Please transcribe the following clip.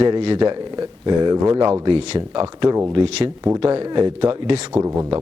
Derecede rol aldığı için, aktör olduğu için burada da risk grubunda.